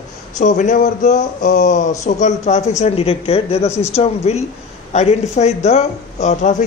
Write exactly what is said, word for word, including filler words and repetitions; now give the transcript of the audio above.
So whenever the uh, so-called traffic sign detected, then the system will identify the uh, traffic.